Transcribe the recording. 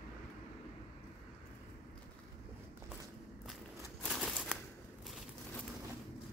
(no speech)